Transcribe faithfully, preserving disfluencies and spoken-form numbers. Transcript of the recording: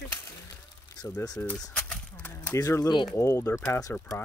So this is, these are a little old. They're past their prime.